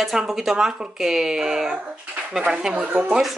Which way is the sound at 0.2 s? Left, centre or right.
Centre.